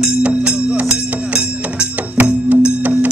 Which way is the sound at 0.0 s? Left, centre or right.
Centre.